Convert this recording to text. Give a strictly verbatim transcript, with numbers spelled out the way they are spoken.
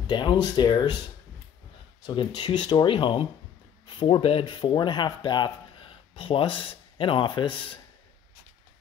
Downstairs. So again, two-story home, four bed, four and a half bath, plus an office.